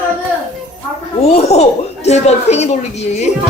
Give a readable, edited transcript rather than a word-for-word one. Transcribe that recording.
오, 대박, 팽이 돌리기.